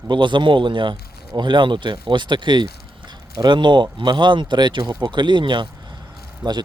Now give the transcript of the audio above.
Було замовлення оглянути ось такий Renault Megane третього покоління. Значить,